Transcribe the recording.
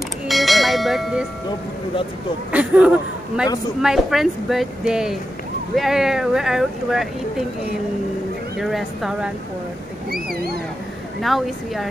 Is my birthday. Don't put me that TikTok. My friend's birthday. We are eating in the restaurant for taking dinner. Now is we are